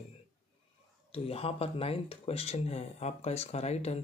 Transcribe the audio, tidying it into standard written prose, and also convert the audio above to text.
तो यहाँ पर नाइन्थ क्वेश्चन है आपका, इसका राइट।